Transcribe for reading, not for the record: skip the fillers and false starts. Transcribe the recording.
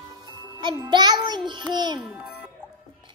I'm battling him.